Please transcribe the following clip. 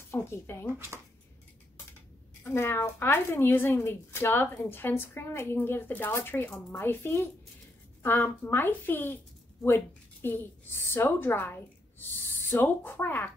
Funky thing. Now, I've been using the Dove Intense Cream that you can get at the Dollar Tree on my feet. My feet would be so dry, so cracked.